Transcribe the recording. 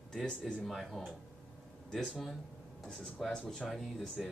This isn't my home. This one, this is classical Chinese. It says.